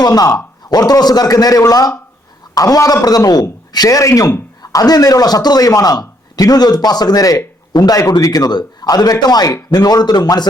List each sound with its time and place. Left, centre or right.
0.0 s a man's voice: left